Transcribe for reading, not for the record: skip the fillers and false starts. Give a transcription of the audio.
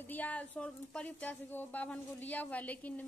दिया 100 50 को बाभन को लिया हुआ है, लेकिन।